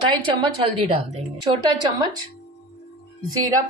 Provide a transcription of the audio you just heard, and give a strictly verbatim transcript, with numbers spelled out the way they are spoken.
ढाई चम्मच हल्दी डाल देंगे, छोटा चम्मच जीरा।